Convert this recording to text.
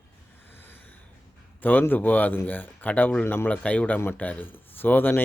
தோர்ந்து போகாதுங்க. கடவுள் நம்மளை கைவிட மாட்டார். சோதனை.